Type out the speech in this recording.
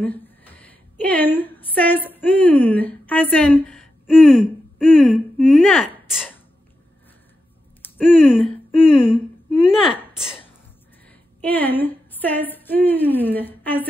N says N, as in N, N, nut. N, N, nut. N says N, as